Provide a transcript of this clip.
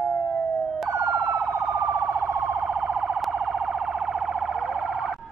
(no speech)